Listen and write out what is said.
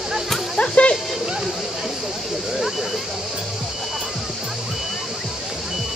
Parfait.